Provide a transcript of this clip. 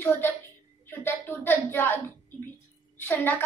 सुटत तुटत संध्याकाळ.